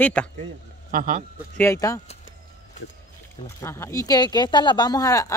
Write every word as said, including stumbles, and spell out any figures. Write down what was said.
Ajá. Sí, ahí está. Ajá. Y que, que estas las vamos a,